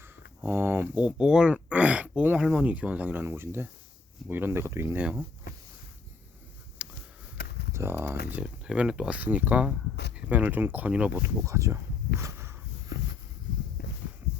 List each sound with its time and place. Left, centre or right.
0.0 s a sound: right
0.9 s speech: centre; by 4.9 s right
4.9 s speech: centre
6.8 s a sound: centre
7.7 s speech: right
8.4 s speech: centre
11.2 s speech: right